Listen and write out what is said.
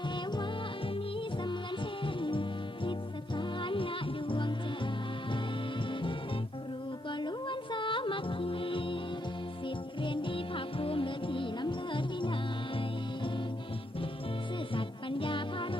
วะนี้เสมือนเช่นทิพสถานณดวงใจ ครูก็ล้วนสามัคคี ศิษย์เรียนดีภาคภูมิเหลือที่ล้ำเลิศวินัย ซื่อสัตย์ปัญญาพา